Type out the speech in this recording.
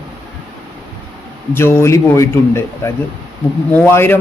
ജോലി പോയിട്ടുണ്ട്. അതായത് 3000.